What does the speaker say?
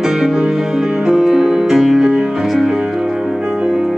(no speech)